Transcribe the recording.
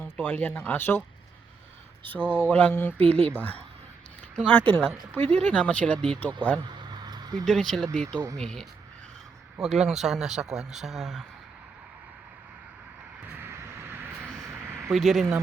Tuwalya ng aso. So walang pili ba. Yung akin lang, pwede rin naman sila dito kwan. Pwede rin sila dito umihi. Wag lang sana sa kwan, sa pwede rin naman.